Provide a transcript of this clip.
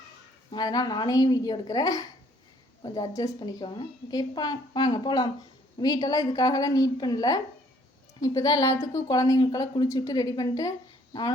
அதனால் நானே வீடியோ எடுக்கிறேன், கொஞ்சம் அட்ஜஸ்ட் பண்ணிக்கோங்க. ஓகே, வாங்க போகலாம். வீட்டெல்லாம் இதுக்காகலாம் நீட் பண்ணல. இப்போ தான் எல்லாத்துக்கும் குழந்தைங்களுக்கெல்லாம் குளிச்சுட்டு ரெடி பண்ணிட்டு நானும்.